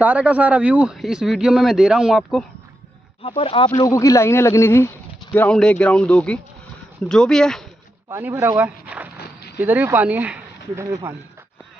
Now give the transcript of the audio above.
सारा का सारा व्यू इस वीडियो में मैं दे रहा हूँ आपको। वहाँ पर आप लोगों की लाइनें लगनी थी ग्राउंड 1 ग्राउंड 2 की, जो भी है पानी भरा हुआ है, इधर भी पानी है, इधर भी पानी।